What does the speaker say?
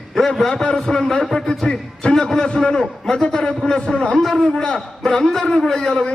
ఏ వ్యాపారస్తులను భయపెట్టించి చిన్న కులస్తులను, మధ్యతరగతి కులస్తులను అందరినీ కూడా ఇవాళ.